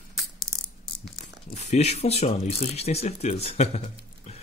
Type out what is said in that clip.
O fecho funciona, isso a gente tem certeza.